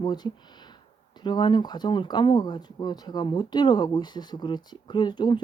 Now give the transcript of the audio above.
뭐지? 들어가는 과정을 까먹어가지고 제가 못 들어가고 있어서 그렇지. 그래도 조금씩.